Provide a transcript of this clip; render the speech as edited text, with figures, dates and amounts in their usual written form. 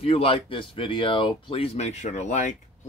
If you like this video, please make sure to like.